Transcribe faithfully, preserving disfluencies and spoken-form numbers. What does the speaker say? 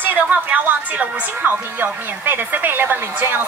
记的话，不要忘记了五星好评有免费的 Seven Eleven 礼券要。